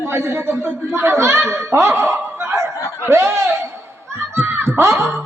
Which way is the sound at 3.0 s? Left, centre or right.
Right.